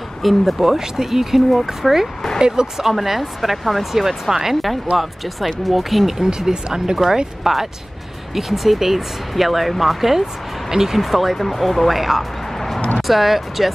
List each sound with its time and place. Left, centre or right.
0.2 s speech: centre
0.7 s speech: centre
2.4 s speech: right
2.8 s speech: centre
6.1 s speech: centre
11.0 s speech: centre
12.5 s music: centre
13.0 s speech: centre